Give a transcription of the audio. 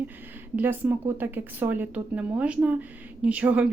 Для смаку, так як солі тут не можна, нічого.